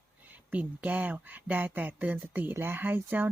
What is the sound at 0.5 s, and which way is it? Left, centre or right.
Speech, right.